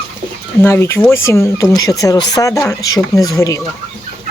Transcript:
Навіть 8, тому що це розсада, щоб не згоріло.